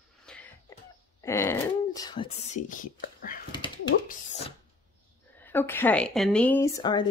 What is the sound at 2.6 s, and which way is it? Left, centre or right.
Speech, left.